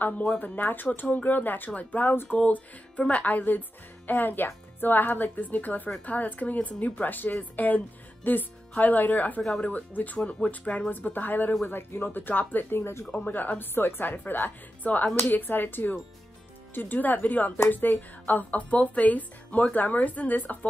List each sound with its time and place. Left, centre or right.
0.4 s speech: left
3.3 s speech: left
9.4 s speech: centre
9.7 s speech: left